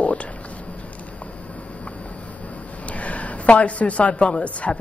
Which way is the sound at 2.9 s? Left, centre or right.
Left.